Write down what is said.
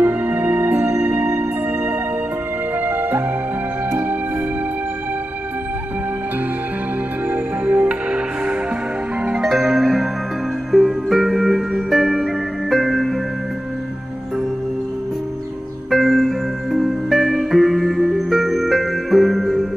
(no speech)